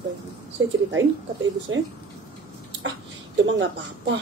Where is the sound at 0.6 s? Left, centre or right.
Right.